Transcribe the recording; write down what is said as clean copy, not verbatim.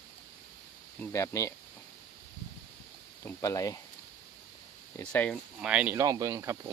เป็นแบบนี้ ตุ่มปลาไหล เดี๋ยวใส่ไม้นี่ล่องเบิงครับผม